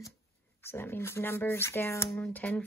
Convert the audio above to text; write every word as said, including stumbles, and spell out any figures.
So that means numbers down ten.